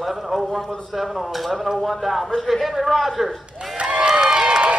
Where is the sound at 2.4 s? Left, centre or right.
Centre.